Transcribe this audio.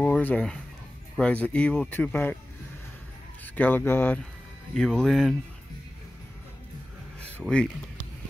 Wars, Rise of Evil 2-pack, Skelegod, Evil-Lyn. Sweet.